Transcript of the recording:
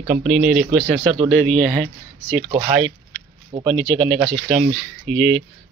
Company ने request sensor तो दे दिए हैं, सीट को हाइट ऊपर नीचे करने का सिस्टम ये।